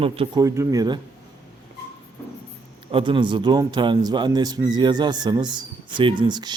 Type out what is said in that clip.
Nokta koyduğum yere adınızı, doğum tarihinizi ve anne isminizi yazarsanız sevdiğiniz kişi.